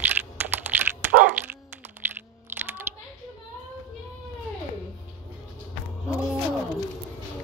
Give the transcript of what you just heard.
Oh, thank you, love. Yay. Awesome.